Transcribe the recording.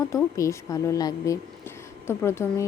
তো বেশ ভালো লাগবে। তো প্রথমে।